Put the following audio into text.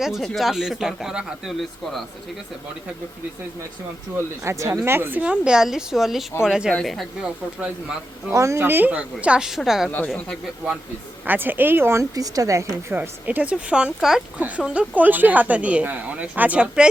আছে, 400 টাকা। করা, হাতেও লেস করা আছে, ঠিক আছে? বডি থাকবে free size, maximum 44। আচ্ছা, ম্যাক্সিমাম 42-44 পরা যাবে। থাকবে অফার প্রাইস মাত্র অনলি 400 টাকা করে। 400 টাকা করে। থাকবে ওয়ান পিস। আচ্ছা, এই ওয়ান পিসটা দেখেন ভিউয়ার্স, এটা হচ্ছে ফ্রন্ট কাট, খুব সুন্দর কলসি হাতা দিয়ে। হ্যাঁ, অনেক। আচ্ছা, প্রাইস।